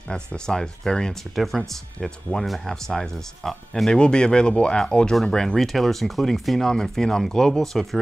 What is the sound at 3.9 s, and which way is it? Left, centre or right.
Speech, centre.